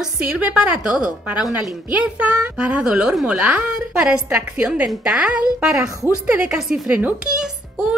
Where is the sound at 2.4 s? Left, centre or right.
Centre.